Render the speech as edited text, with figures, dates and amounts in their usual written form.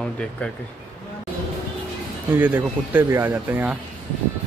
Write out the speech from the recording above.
हूँ देख करके। ये देखो कुत्ते भी आ जाते हैं यहाँ।